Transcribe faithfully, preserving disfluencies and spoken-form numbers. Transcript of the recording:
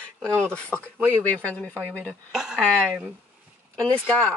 Oh, the fuck. What are you being friends with me for, you weirdo? Um, and this guy.